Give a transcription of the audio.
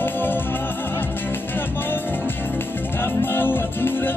Ka mau atu.